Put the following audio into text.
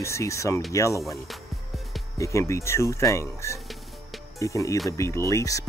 You see some yellowing. It can be two things. It can either be leaf spot.